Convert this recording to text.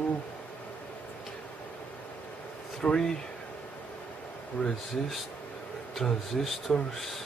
Three transistors.